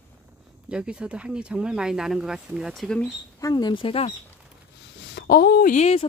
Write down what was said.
여기서도 향이 정말 많이 나는 것 같습니다. 지금 향 냄새가 얘에서.